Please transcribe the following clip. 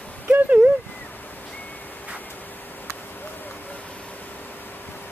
Come here.